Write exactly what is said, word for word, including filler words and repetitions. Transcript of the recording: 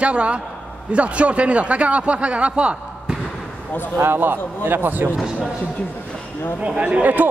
Gəl bura. Nicat, düş ortaya Nicat. Xəqan apar, Xəqan apar. Əla, elə pas yoxdur. Eto.